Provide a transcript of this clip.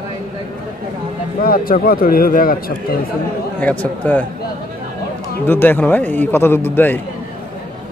বাচ্চা কত হবে? এক সপ্তাহ হয়েছে। এক সপ্তাহ। দুধ দেয় এখনো ভাই? এই কত দুধ দেয়?